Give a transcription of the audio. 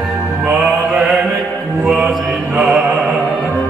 Ma bene quasi là.